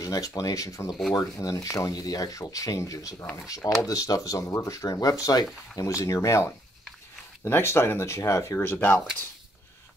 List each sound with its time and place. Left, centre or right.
0.0 s speech: left
7.4 s speech: left
8.5 s speech: left